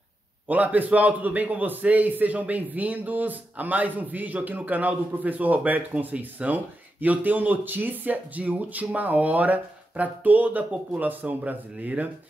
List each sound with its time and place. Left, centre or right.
0.5 s a man's voice: right